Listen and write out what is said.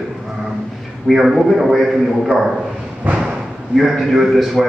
We are moving away from the old guard. You have to do it this way.